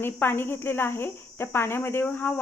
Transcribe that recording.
आणि पाणी घेतलेलं आहे, त्या पाण्यामध्ये हा.